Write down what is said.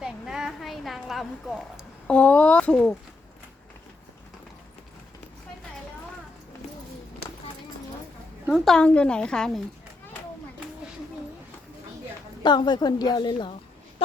แต่งหน้าให้นางรำก่อน โอ้ถูก ไปไหนแล้วอ่ะ น้องตองอยู่ไหนคะนี่ ตองไปคนเดียวเลยเหรอ?